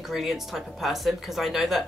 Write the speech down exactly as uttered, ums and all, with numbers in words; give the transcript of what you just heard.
Ingredients type of person, because I know that.